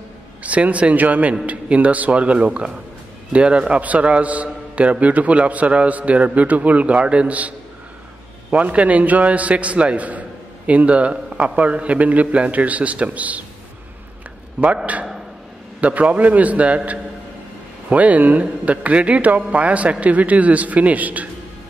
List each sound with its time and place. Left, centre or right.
0.4 s a man's voice: right
14.6 s a man's voice: right
15.8 s a man's voice: right